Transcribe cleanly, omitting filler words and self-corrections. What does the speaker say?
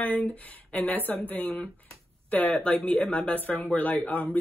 And that's something that like me and my best friend were like